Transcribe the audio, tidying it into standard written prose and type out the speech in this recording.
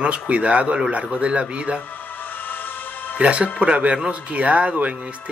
Cuidado a lo largo de la vida. Gracias por habernos guiado en este